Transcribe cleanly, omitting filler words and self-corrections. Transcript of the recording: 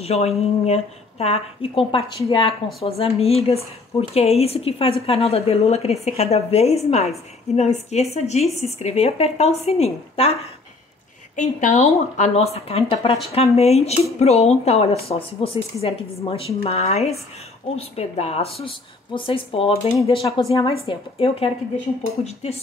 Joinha, tá? E compartilhar com suas amigas, porque é isso que faz o canal da Delola crescer cada vez mais. E não esqueça de se inscrever e apertar o sininho, tá? Então, a nossa carne tá praticamente pronta. Olha só, se vocês quiserem que desmanche mais os pedaços, vocês podem deixar cozinhar mais tempo. Eu quero que deixe um pouco de textura.